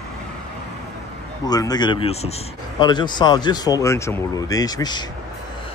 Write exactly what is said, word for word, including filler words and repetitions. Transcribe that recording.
Bu bölümde görebiliyorsunuz. Aracın sadece sol ön çamurluğu değişmiş.